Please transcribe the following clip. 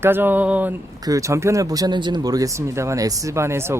아까 전 그 전편을 보셨는지는 모르겠습니다만 S반에서.